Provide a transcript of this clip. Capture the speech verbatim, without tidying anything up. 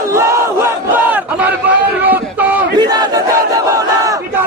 আমার ভাইয়ের রক্ত।